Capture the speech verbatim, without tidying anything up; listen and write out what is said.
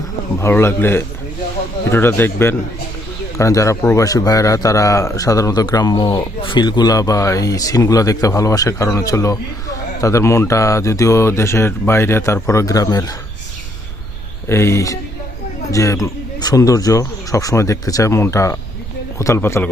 ভালো লাগলে ভিডিওটা দেখবেন, কারণ যারা প্রবাসী ভাইয়েরা তারা সাধারণত গ্রাম্য ফিলগুলা বা এই সিনগুলা দেখতে ভালোবাসে। কারণ হচ্ছিল তাদের মনটা যদিও দেশের বাইরে, তারপরে গ্রামের এই যে সৌন্দর্য সবসময় দেখতে চায়, মনটা উতাল পাতাল।